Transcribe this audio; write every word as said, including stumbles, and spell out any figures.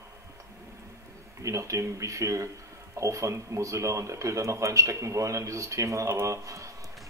Je nachdem, wie viel Aufwand Mozilla und Apple da noch reinstecken wollen in dieses Thema, aber